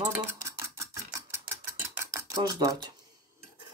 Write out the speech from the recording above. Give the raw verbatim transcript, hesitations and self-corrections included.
Надо пождать.